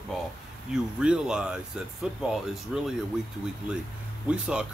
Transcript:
Football, you realize that football is really a week-to-week league. We saw